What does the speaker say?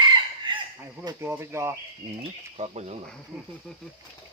ให้ผู้ละตัวไปต่อ อืมครับเป็นหยังหน่ะ